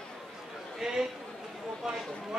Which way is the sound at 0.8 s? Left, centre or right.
Centre.